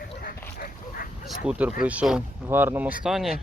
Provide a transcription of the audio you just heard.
Скутер прийшов в гарному стані.